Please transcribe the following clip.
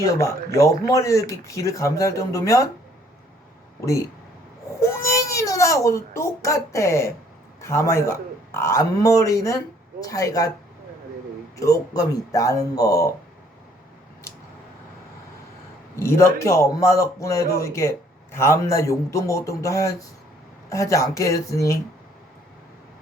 막 옆머리를 이렇게 귀를 감쌀 정도면 우리 홍현희 누나하고도 똑같아. 다만 이거 앞머리는 차이가 조금 있다는 거. 이렇게 엄마 덕분에도 이렇게 다음날 용돈 걱정도 하지 않게 됐으니.